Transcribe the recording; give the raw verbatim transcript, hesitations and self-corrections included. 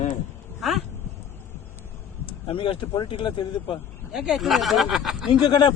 ಹಾ? ನಮಗೆ ಅಷ್ಟು ಪೊಲಿಟಿಕಲ್ ತಿಳಿದಪ್ಪ. ಯಾಕೆ? ನಿಂಗೆ ಕಡೆ.